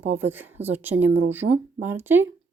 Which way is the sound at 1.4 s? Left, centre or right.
Right.